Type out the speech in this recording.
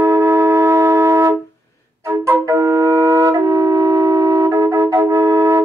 (no speech)